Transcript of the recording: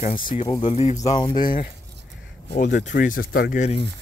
Can see all the leaves down there. All the trees start getting